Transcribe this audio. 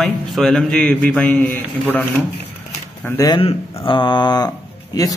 ପାଇଁ। Show LMG ବି ପାଇଁ important ନୁହଁ। ଆଣ୍ଡ ଦେନ୍ ଇଏ।